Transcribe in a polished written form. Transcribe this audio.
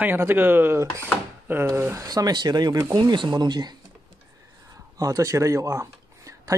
看一下它这个，上面写的有没有功率什么东西？啊，这写的有啊。它。